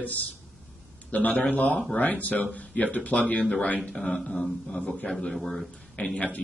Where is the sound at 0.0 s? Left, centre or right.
Left.